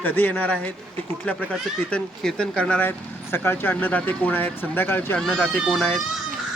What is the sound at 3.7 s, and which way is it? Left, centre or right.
Speech, left.